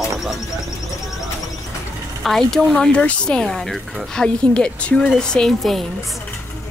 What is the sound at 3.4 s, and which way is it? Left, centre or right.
Speech, centre.